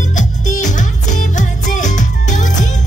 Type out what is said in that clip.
कति भाँचे भाँचे।